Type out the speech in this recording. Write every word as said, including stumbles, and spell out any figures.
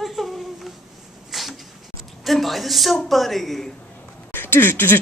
Then buy the Soap Buddy!